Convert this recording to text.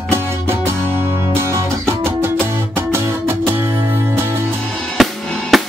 (no speech)